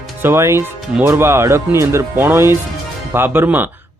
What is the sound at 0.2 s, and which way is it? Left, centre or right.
Speech, right.